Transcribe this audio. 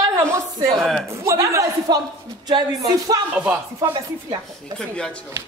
Ahwɛ mo se. Boa bi ma. Si fam. Dwa bi ma. Si fam. Ɔfa. Si fam bɛsi firi akɔ. Meka bi akyerɛ wo.